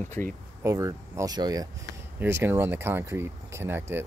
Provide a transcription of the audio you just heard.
Concrete over, I'll show you. You're just going to run the concrete, connect it.